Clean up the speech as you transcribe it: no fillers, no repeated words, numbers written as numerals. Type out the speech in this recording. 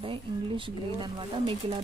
English green అనమాట. మీకు ఇలా.